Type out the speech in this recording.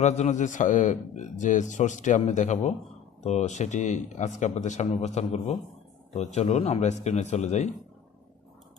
করার জন্য যে সোর্সটি আমি দেখাবো, তো সেটি আজকে আপনাদের সামনে উপস্থাপন করব। তো চলুন আমরা স্ক্রিনে চলে যাই।